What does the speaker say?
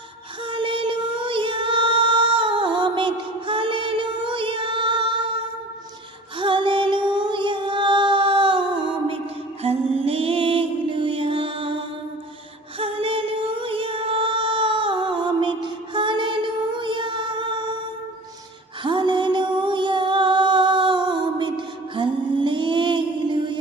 Hallelujah, amen, hallelujah, hallelujah, amen, hallelujah, hallelujah, amen, hallelujah, hallelujah, amen, hallelujah.